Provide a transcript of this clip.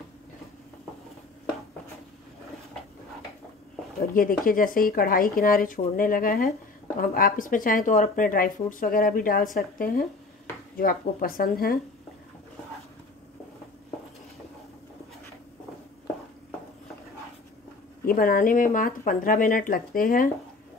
और ये देखिए जैसे ही कढ़ाई किनारे छोड़ने लगा है तो हम आप इसमें चाहें तो और अपने ड्राई फ्रूट्स वगैरह भी डाल सकते हैं जो आपको पसंद हैं। ये बनाने में मात्र 15 मिनट लगते हैं।